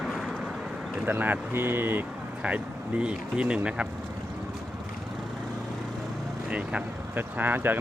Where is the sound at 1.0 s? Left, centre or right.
Right.